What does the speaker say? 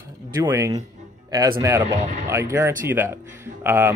doing as an Add-a-Ball. I guarantee that.